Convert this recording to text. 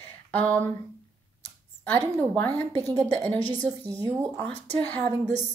I don't know why I'm picking up the energies of you after having this.